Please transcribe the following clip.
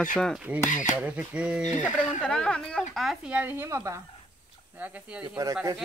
Y me parece que... Y se preguntarán los amigos, ah, sí, ya dijimos, va. ¿Verdad que sí? Ya dijimos para qué.